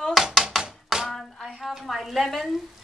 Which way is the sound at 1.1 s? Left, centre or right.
Centre.